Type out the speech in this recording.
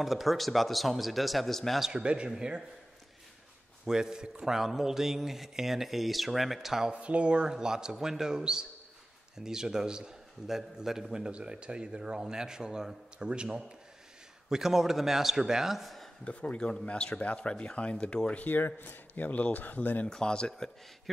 One of the perks about this home is it does have this master bedroom here with crown molding and a ceramic tile floor, lots of windows. And these are those leaded windows that I tell you that are all natural or original. We come over to the master bath. Before we go to the master bath, right behind the door here, you have a little linen closet, but here